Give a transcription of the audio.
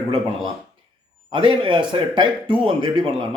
கூட பண்ணலாம். அதே டைப் 2 வந்து எப்படி பண்ணலாம்னா,